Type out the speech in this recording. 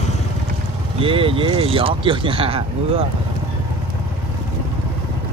Yeah, gió kiểu nhà mưa.